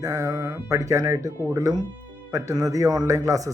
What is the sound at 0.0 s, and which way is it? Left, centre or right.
Speech, right.